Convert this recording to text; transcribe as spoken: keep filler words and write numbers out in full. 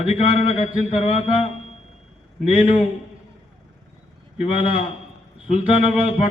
అధికారంలోకి వచ్చిన తర్వాత నేను ఇవాళ సుల్తానాబాద్.